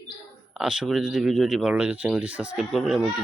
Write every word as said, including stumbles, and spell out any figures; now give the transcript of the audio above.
আশা করি যদি ভিডিওটি ভালো লাগে, চ্যানেলটি সাবস্ক্রাইব করবেন এবং।